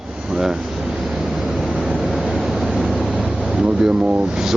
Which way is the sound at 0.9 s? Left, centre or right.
Centre.